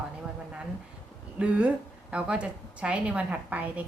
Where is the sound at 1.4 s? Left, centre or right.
Centre.